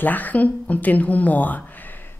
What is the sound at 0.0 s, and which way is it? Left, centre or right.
Speech, left.